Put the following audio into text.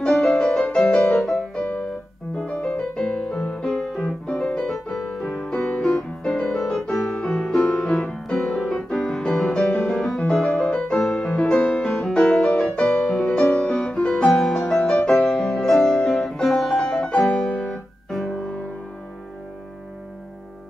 (no speech)